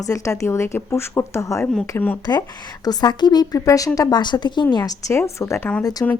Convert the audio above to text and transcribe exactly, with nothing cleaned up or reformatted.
নজেলটা দিয়ে ওদেরকে পুশ করতে হয় মুখের মধ্যে। তো সাকিব এই প্রিপারেশনটা বাসা থেকেই নিয়ে আসছে, সো that আমাদের জন্য।